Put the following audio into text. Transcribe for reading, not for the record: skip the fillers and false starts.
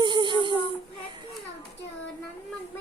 กระบองเพชรที่เราเจอนั้นมันไม่